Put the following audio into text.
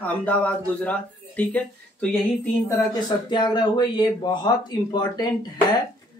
अहमदाबाद गुजरात, ठीक है। तो यही तीन तरह के सत्याग्रह हुए, ये बहुत इंपॉर्टेंट है।